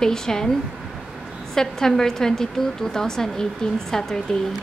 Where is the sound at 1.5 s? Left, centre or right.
Centre.